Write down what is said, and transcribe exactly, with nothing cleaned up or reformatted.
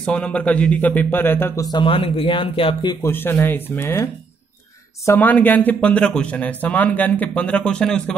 सौ नंबर का जीडी का पेपर रहता है। तो सामान्य ज्ञान के आपके क्वेश्चन है, इसमें सामान्य ज्ञान के पंद्रह क्वेश्चन है, सामान्य ज्ञान के पंद्रह क्वेश्चन है। उसके बाद।